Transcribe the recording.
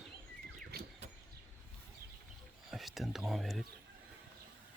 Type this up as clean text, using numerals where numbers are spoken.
Hafiften duman verip.